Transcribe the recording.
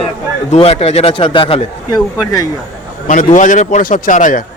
2000 টাকা যেটা দেখালে। ऊपर जाइए। মানে 2000-এর পরে সব 4000।